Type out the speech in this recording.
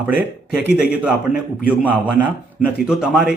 આપણે ફેંકી દઈએ તો આપણને ઉપયોગમાં આવવાના નથી. તો તમારે